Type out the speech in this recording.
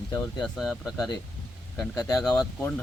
त्यांच्यावरती अशा प्रकारे, कारण का त्या गावात कोण